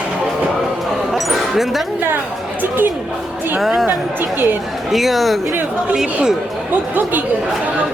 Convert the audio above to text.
Rendang? Rendang 치킨. 아. Rendang 치킨. 이건 이름 beef. 고기.